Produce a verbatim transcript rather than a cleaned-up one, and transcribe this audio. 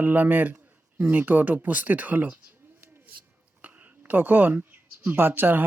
সাল্লামের নিকট উপস্থিত হলো। তখন বাচ্চার।